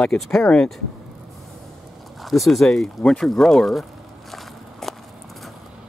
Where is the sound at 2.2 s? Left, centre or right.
Centre.